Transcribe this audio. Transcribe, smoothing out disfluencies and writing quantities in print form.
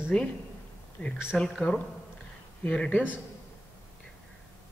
The XL curve. Here it is.